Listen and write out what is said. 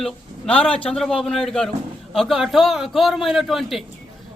నారా చంద్రబాబు నాయుడు గారు అఘోరమైనటువంటి